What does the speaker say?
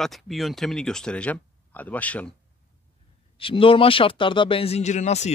Pratik bir yöntemini göstereceğim. Hadi başlayalım. Şimdi normal şartlarda ben zinciri nasıl